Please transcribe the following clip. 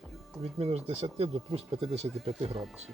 Від мінус 10 до плюс 55 градусів.